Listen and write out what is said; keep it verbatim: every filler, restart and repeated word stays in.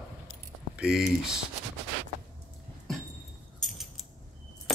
Peace.